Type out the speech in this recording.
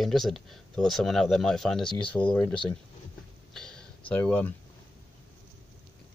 Interested. Thought someone out there might find this useful or interesting. So.